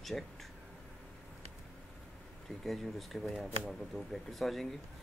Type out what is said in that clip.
ठीक है जी। और उसके बाद यहाँ पर हमारे पास दो ब्रैकेट्स आ जाएंगे।